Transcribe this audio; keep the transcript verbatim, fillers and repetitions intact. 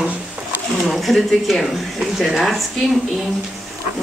Krytykiem literackim i